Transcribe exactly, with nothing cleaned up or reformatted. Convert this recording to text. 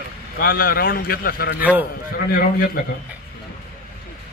काल राऊंड घेतला सरांनी? हो. सरांनी राऊंड घेतला का?